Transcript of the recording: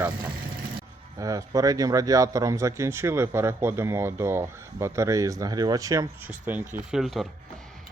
З переднім радіатором закінчили, переходимо до батареї з нагрівачем, чистенький фільтр.